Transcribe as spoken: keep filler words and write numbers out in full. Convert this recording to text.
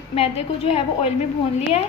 मैदे को जो है वो ऑयल में भून लिया है।